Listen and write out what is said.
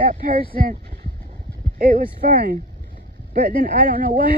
That person, it was fine. But then I don't know what